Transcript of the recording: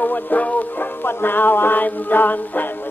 True, but now I'm done. And